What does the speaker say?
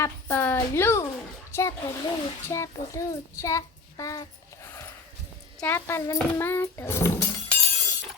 చేపలు చేపలు చేపలు చేపలు చేపలన్నమాట.